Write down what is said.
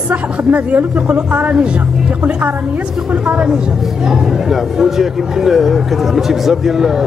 بصح الخدمة ديالو كيقولوا اراني جا، كيقولوا ارانيات، كيقولوا اراني جا. نعم، وانت يمكن كتعملتي بزاف ديال.